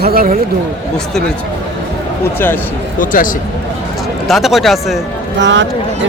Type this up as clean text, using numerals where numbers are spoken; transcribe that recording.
হাজার হলে দেবো। বুঝতে পেরেছি। 85। 85। দাঁতে কয়টা আছে? দাঁত।